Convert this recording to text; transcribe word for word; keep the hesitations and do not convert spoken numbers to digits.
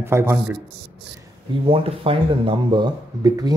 five hundred. We want to find a number between